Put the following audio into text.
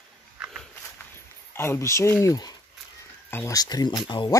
I will be showing you our stream and our